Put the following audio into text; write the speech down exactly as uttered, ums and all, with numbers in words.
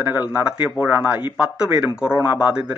നടത്തിയപ്പോഴാണ് ഈ പത്ത് പേരും കൊറോണ ബാധിതർ.